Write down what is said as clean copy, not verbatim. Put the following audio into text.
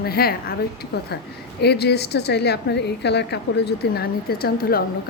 হ্যাঁ, আরও একটি কথা, এই ড্রেসটা চাইলে আপনার এই কালার কাপড়ে যদি না নিতে চান তাহলে অন্য।